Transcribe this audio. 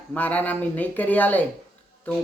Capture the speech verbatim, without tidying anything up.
મારા નામે નહીં કરી આલે તો હું.